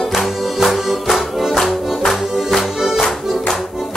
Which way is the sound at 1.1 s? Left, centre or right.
Centre.